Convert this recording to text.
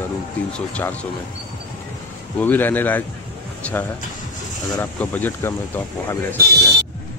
Room 300-400 में, वो भी रहने लायक अच्छा है। अगर आपका बजट कम है तो आप वहाँ भी रह सकते हैं।